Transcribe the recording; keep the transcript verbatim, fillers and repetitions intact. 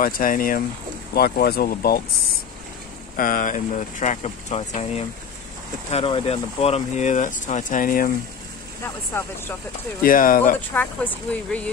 Titanium. Likewise, all the bolts uh, in the track are titanium. The padeye down the bottom here, that's titanium. That was salvaged off it too. All Yeah, that the track was we reused.